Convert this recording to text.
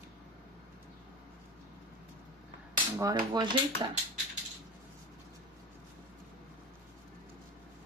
Agora eu vou ajeitar.